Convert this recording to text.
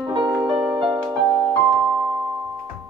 (no speech)